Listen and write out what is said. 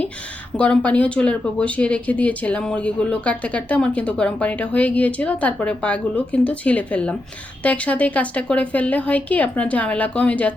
গরম পানিও চুলের উপর বসিয়ে রেখে দিয়েছিলাম। মুরগিগুলো কাটতে কাটতে আমার কিন্তু গরম পানিটা হয়ে গিয়েছিল। তারপরে পাগুলো কিন্তু ছিলে ফেললাম। তো একসাথে কাজটা করে ফেললে হয় কি আপনার ঝামেলা কমে যাচ্ছে।